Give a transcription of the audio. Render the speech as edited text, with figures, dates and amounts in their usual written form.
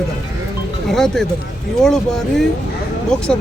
ಅರ್ಹತೆ ಇದ್ದಾರೆ. 7 ಬಾರಿ ಲೋಕಸಭೆ.